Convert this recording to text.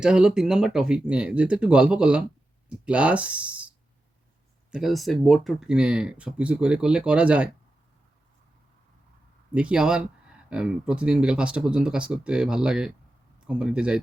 এটা হলো 3 নম্বর টপিক নিয়ে যেহেতু একটু গল্প করলাম। ক্লাস দেখা যাচ্ছে বোর্ড টোর্ড কিনে সব কিছু করে করলে করা যায়। দেখি আমার প্রতিদিন বিকাল 5টা পর্যন্ত কাজ করতে ভালো লাগে, কোম্পানিতে যাই।